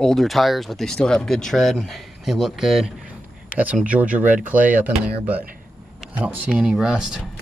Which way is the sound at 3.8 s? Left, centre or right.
Right.